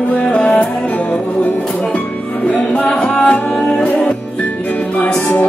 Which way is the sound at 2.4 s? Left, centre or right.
Left.